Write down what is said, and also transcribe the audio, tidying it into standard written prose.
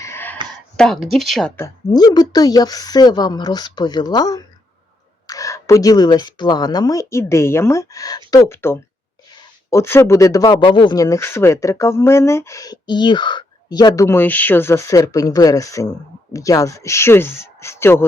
Так, дівчата, нібито я все вам розповіла, поділилась планами, ідеями. Тобто, оце буде два бавовняних светрика в мене. Їх, я думаю, що за серпень-вересень я щось з цього.